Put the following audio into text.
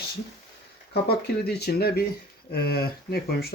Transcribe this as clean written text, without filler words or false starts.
Kapak kilidi içinde bir ne koymuşlar?